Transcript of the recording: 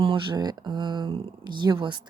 Може, є у вас.